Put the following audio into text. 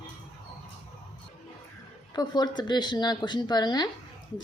இப்போ fourth சப்டிவிஷனுக்கான question பாருங்கள்.